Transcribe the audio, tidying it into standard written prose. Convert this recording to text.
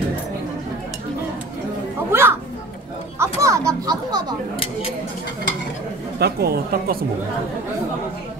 아, 뭐야? 아빠, 나 바본가 봐. 닦아서 먹어.